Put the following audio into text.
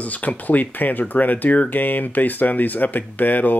This is a complete Panzergrenadier game based on these epic battle